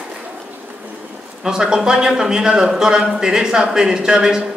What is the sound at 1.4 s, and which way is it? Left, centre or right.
A man's voice, centre.